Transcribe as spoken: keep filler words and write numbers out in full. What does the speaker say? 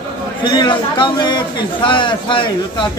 श्रीलंका में एक हिस्सा ऐसा है।